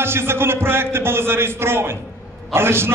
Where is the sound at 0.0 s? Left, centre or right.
Right.